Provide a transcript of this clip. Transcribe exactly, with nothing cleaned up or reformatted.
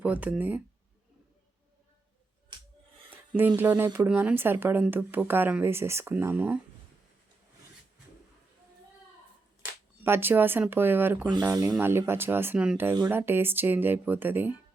పోతుంది. దీంట్లోనే ఇప్పుడు మనం సరిపడంత ఉప్పు కారం వేసేసుకుందాము. పచ్చివాసన పోయే వరకు ఉండాలి. మళ్ళీ పచ్చివాసన ఉంటే కూడా టేస్ట్ చేంజ్ అయిపోతుంది.